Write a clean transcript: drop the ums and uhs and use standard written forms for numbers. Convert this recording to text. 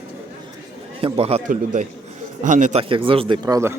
Є багато людей. А не так, як завжди, правда?